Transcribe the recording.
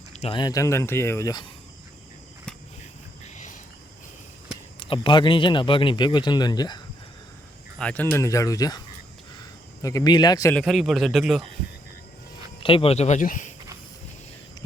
તો અહીંયા ચંદન થઈ આવ્યો જો. અભાગણી છે ને, અભાગણી ભેગો ચંદન છે. આ ચંદનનું ઝાડું છે. તો કે બી લાગશે એટલે ખરી પડશે, ઢગલો થઈ પડશે પાછું.